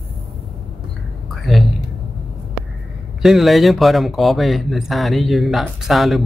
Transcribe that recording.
OK ជាង relay យើងប្រើតែមួយគ្រាប់ទេដោយសារនេះយើងដាក់ផ្សារលើ។